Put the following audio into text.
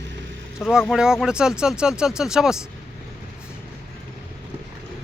चल वाघमोडे, वाघमोडे, चल चल चल चल चल, शाबास.